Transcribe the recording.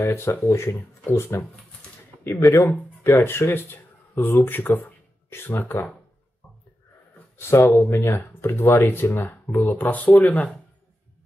Очень вкусным. И берем 5-6 зубчиков чеснока. Сало у меня предварительно было просолено.